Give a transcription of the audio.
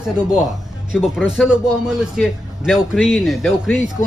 До Бога, щоб просили Бога милості для України, для українського.